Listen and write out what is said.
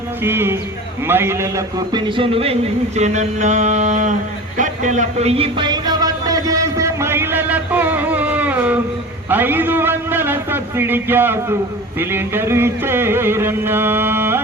మహిళలకు పెన్షన్ పెంచెనన్నా. కట్టెల పొయ్యి పైన వంట చేసే మహిళలకు 500 subsidy gas cylinder ఇచ్చేరన్నా.